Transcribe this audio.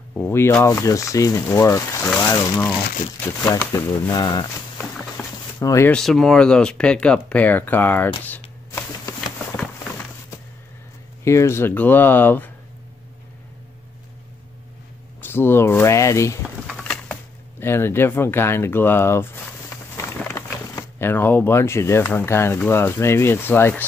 We all just seen it work, so I don't know if it's defective or not. Oh, here's some more of those pickup pair cards. Here's a glove. It's a little ratty. And a different kind of glove. And a whole bunch of different kind of gloves. Maybe it's like